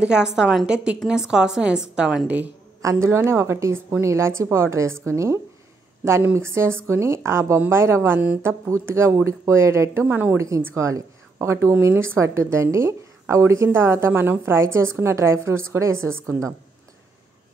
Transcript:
ఎందుకు వేస్తామంటే థిక్నెస్ కోసం వేస్తామండి. అందులోనే 1 టీ స్పూన్ ఇలాచీ పౌడర్ వేసుకుని దాన్ని మిక్స్ చేసుకుని ఆ బొంబాయి రవ్వ అంతా పూర్తిగా ఉడికిపోయేటట్టు మనం ఉడికించుకోవాలి. ఒక 2 మినిట్స్ పట్టుద్దండి. ఆ ఉడికిన తర్వాత మనం ఫ్రై చేసుకున్న డ్రై ఫ్రూట్స్ కూడా వేసేసుకుందాం.